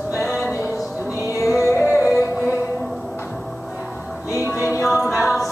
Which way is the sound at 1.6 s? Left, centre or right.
Left.